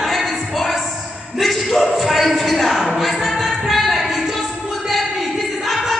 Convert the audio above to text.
I heard his voice, Ndi tshi tou pfa ipfi ḽawe, I started crying like he just wounded me. This is after.